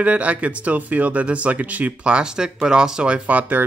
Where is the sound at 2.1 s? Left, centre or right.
Centre.